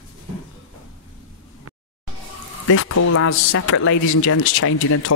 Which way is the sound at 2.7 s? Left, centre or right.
Left.